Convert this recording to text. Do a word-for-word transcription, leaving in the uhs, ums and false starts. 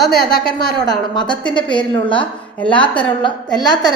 നേതാക്കന്മാരോടാണ് മതത്തിന്റെ പേരിലുള്ള എല്ലാ തരമുള്ള എല്ലാ തരത്തിലുള്ള.